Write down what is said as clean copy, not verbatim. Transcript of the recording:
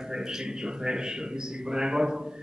Teljesítsük a teljes dísziparágat.